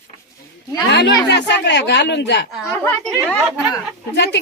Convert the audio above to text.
घालून जा, सगळ्या घालून जा. जाते.